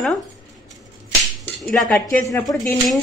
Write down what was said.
మనం ఇలా కట్ చేసినప్పుడు దీని నిండా